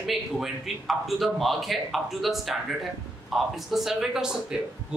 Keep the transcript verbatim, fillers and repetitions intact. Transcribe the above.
में Coventry up to the mark है, up to the standard है, आप इसको सर्वे कर सकते हो।